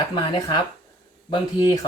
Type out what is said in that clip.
มาเนี่ยครับ บางทีเขา